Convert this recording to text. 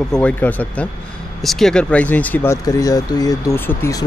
Provide कर सकते हैं। इसकी अगर प्राइस रेंज की बात करी जाए तो ये 230।